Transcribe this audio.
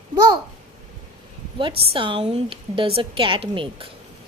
Bo. What sound does a cat make?